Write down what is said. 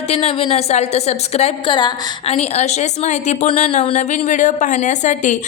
नवीन असाल तर सबस्क्राईब करा आणि असेच माहितीपूर्ण नवनवीन व्हिडिओ पाहण्यासाठी.